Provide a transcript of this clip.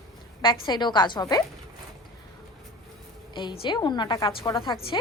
Back সাইডেও কাজ হবে। এই যে ওড়নাটা কাজ করা থাকছে।